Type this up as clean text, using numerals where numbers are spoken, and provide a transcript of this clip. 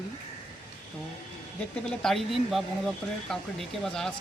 তো দেখতে পেলে তাড়িয়ে দিন বা বন দপ্তরের কাউকে ডেকে বা যারা।